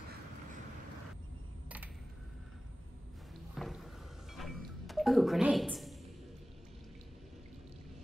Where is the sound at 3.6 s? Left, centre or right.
Centre.